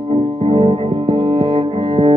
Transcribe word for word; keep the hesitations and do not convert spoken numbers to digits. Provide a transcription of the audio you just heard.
(no speech)